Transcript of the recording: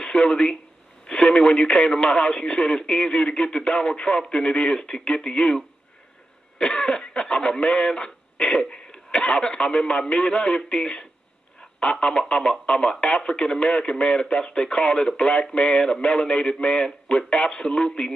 Facility. Simi, when you came to my house, you said it's easier to get to Donald Trump than it is to get to you. I'm a man. I'm in my mid-50s. I'm an African-American man, if that's what they call it, a black man, a melanated man with absolutely